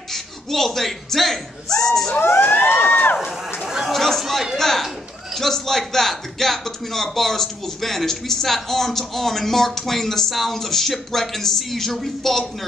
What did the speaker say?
While they danced. Just like that. Just like that, the gap between our bar stools vanished. We sat arm to arm and Mark Twain the sounds of shipwreck and seizure. We Faulkner.